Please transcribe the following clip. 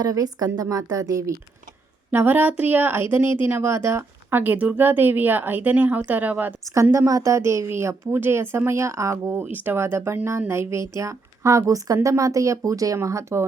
ಸ್ಕಂದಮಾತಾ ದೇವಿ. ನವರಾತ್ರಿಯ ಐದನೇ ದಿನವಾದ ಹಾಗೆ ದುರ್ಗಾದೇವಿಯ ಐದನೇ ಅವತಾರವಾದ ಸ್ಕಂದಮಾತಾ ದೇವಿಯ ಪೂಜೆಯ ಸಮಯ ಹಾಗೂ ಇಷ್ಟವಾದ ಬಣ್ಣ, ನೈವೇದ್ಯ ಹಾಗೂ ಸ್ಕಂದಮಾತೆಯ ಪೂಜೆಯ ಮಹತ್ವವನ್ನು.